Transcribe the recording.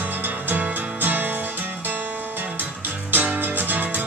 (no speech)